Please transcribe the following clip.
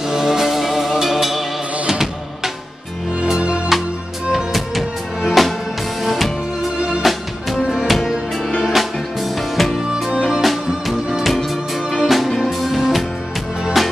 (no speech)